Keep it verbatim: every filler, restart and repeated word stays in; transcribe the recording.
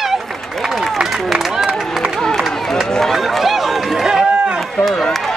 Third.